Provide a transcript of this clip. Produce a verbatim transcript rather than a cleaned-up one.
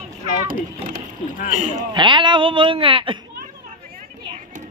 เราสี่สี่ห้า แพ้แล้วพวกมึงอ่ะ